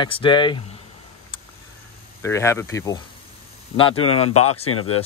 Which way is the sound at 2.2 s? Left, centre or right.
Centre.